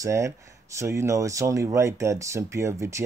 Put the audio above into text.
Saying? So, you know, it's only right that St. Pierre Vitier